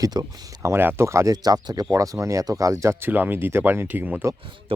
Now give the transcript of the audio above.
আমার এত কাজের চাপ থাকে, পড়াশোনা নিয়ে এত কাজ যাচ্ছিলো, আমি দিতে পারিনি ঠিক মতো। তো।